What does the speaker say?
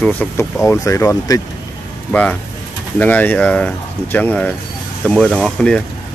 សួរសុខទុក្ខប្អូនស្រីរតបន្តិចបាទហ្នឹងហើយអញ្ចឹងទៅមើលទាំងអស់គ្នា។